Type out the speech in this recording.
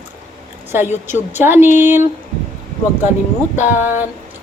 Sa YouTube channel. Huwag kalimutan.